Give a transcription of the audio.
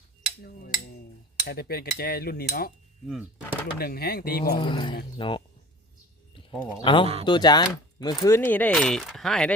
โดย โอ้ ใครแต่เป็นกระแจรุ่นนี้เนาะ รุ่นหนึ่งแฮงตีบ่รุ่นหนึ่งนะ เนาะ เพราะว่า เอ้า ตู้จาน มื้อคืนนี่ได้ฮ้ายได